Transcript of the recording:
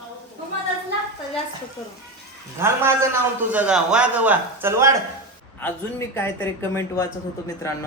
तुम्हालाच लागतं जास्त करून. घाल माझं नाव आणि तुझं गाव. वा ग वा, चल वाढ. अजून मी काहीतरी कमेंट वाचत होतो मित्रांनो.